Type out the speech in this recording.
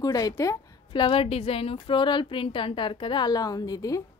కూడా అయితే flower design, floral print అంటారు కదా, అలా ఉంది ఇది.